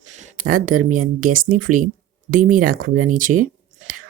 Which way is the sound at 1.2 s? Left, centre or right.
Right.